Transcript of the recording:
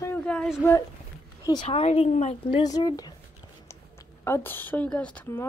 Show you guys, but he's hiding my lizard. I'll show you guys tomorrow.